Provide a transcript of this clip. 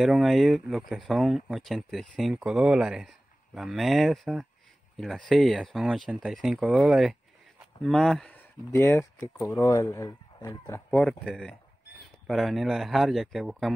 Dieron ahí lo que son 85 dólares. La mesa y la silla son 85 dólares más 10 que cobró el transporte para venir a dejar, ya que buscamos.